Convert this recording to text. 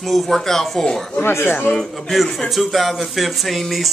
Smooth worked out for. What's that? A beautiful 2015 Nissan.